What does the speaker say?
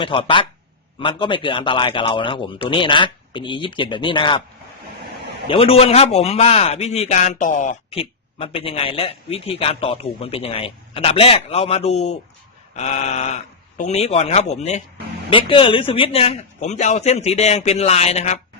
ไม่ถอดปลั๊กมันก็ไม่เกิดอันตรายกับเรานะครับผมตัวนี้นะเป็น E27 แบบนี้นะครับ เดี๋ยวมาดูกันครับผมว่าวิธีการต่อผิดมันเป็นยังไง และวิธีการต่อถูกมันเป็นยังไง อันดับแรกเรามาดู ตรงนี้ก่อนครับผมนี่เบรกเกอร์หรือสวิตช์นะผมจะเอาเส้นสีแดงเป็นลายนะครับ